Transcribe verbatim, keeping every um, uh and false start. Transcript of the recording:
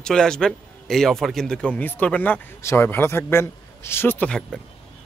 চলে আসবেন। এই অফার কিন্তু কেউ মিস করবেন না। সবাই ভালো থাকবেন, সুস্থ থাকবেন।